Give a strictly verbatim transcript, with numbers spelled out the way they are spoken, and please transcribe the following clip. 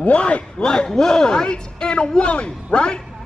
White like wool. White and woolly, right?